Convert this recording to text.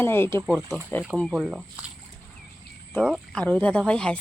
না এইটে পড়তো, এরকম বললো। তো আর ওই দাদাভাই হাই।